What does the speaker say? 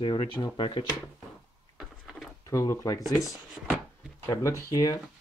The original package. It will look like this. Tablet here.